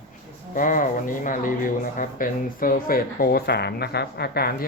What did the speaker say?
ก็วันนี้มารีวิวนะครับ เป็น Surface Pro 3 นะครับ อาการที่